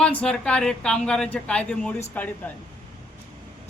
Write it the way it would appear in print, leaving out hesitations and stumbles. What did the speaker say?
सरकार हे कामगारांचे कायदे मोडीस काढीत आहे.